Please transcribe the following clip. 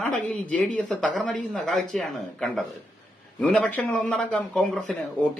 കർണാടകയിൽ JDS തകർന്നടിയുന്ന കാഴ്ചയാണ് കണ്ടത്. ന്യൂനപക്ഷങ്ങൾ ഒന്നടങ്കം കോൺഗ്രസിന് വോട്ട്.